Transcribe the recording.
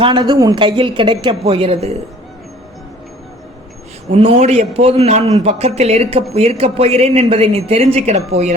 உன் கையில் கிடைக்கப் போகிறது. உன்னோடு எப்போதும் நான் உன் பக்கத்தில் இருக்கப் போகிறேன் என்பதை நீ தெரிஞ்சுக்கிட போகிறாய்.